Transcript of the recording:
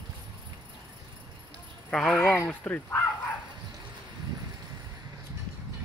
Kahauanu Street.